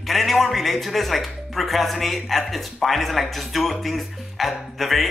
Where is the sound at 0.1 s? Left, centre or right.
Centre.